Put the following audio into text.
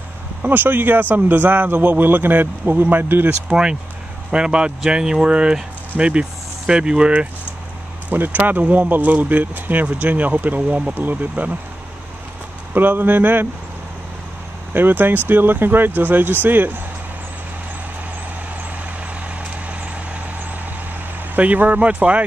I'm going to show you guys some designs of what we're looking at, what we might do this spring, right about January, maybe February, when it tried to warm up a little bit here in Virginia. I hope it'll warm up a little bit better. But other than that, everything's still looking great, just as you see it. Thank you very much for asking.